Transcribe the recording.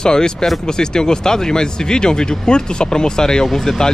Pessoal, eu espero que vocês tenham gostado de mais esse vídeo. É um vídeo curto, só pra mostrar aí alguns detalhes.